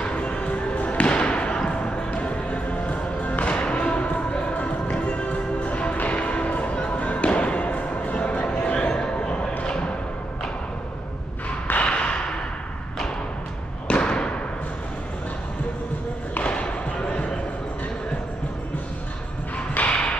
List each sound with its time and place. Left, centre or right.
0.0 s music: left
11.8 s a sound: left
13.8 s thump: left
16.4 s basketball bounce: left
19.7 s music: left